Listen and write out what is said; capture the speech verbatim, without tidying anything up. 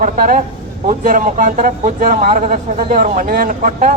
ಬರ್ತಾರೆ. ಪೂಜ್ಯರ ಮುಖಾಂತರ, ಪೂಜ್ಯರ ಮಾರ್ಗದರ್ಶನದಲ್ಲಿ ಅವ್ರ ಮನವಿಯನ್ನು ಕೊಟ್ಟ.